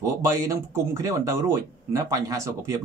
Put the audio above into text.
ព្រោះ3ហ្នឹងផ្គុំគ្នាមិនទៅរួចណាបញ្ហាសុខភាព។